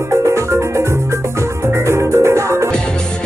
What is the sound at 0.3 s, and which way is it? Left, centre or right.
Music, right.